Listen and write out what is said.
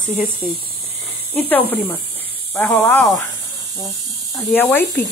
Se respeita. Então, prima, vai rolar, ó. Ali é o aipim.